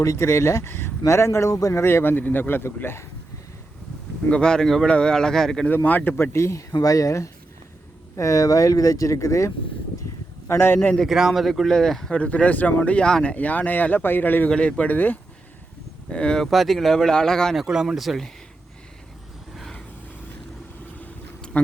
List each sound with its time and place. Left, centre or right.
0.0 s speech: left
1.7 s speech: left
4.3 s speech: centre
5.6 s speech: left
6.3 s speech: left
10.5 s speech: left
11.1 s speech: centre
12.1 s speech: left
14.5 s speech: centre
14.9 s speech: left
16.0 s speech: centre
16.5 s speech: centre
17.6 s speech: centre
21.5 s duck: left